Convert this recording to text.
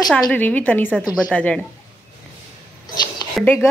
साल री रीवी तनीषा, तू बता जणे। बर्थडे।